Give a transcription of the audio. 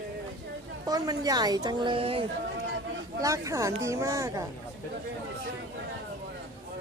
ต้นมันใหญ่จังเลย รากฐานดีมากอ่ะ